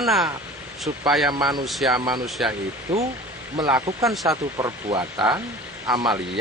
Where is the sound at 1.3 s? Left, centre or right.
Centre.